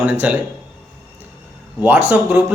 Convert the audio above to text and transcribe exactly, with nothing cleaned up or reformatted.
గమనించాలి. WhatsApp group.